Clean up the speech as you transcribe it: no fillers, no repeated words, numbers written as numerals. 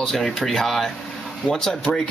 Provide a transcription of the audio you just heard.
Is going to be pretty high. Once I break